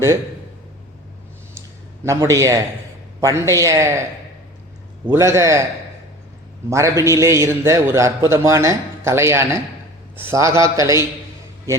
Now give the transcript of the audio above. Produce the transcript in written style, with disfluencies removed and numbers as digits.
நம்முடைய பண்டைய உலக மரபினிலே இருந்த ஒரு அற்புதமான கலையான சாகாக்கலை.